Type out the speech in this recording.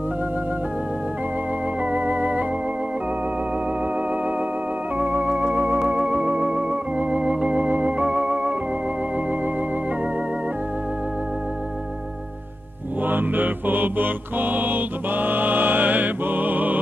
Wonderful book called the Bible.